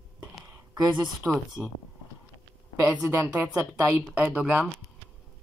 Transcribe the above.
Kryzys w Turcji. Prezydent Recep Tayyip Erdogan.